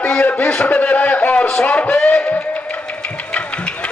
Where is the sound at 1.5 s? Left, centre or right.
Left.